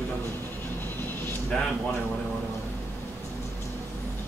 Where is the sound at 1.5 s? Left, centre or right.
Centre.